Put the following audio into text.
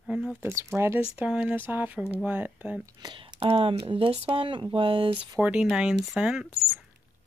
I don't know if this red is throwing this off or what, but this one was 49 cents.